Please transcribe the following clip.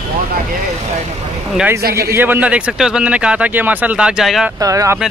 Guys ये बंदा देख सकते हो, इस बंदे ने कहा था कि हमारे साथ लद्दाख जाएगा। आपने।